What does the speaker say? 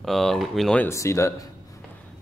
We don't need to see that.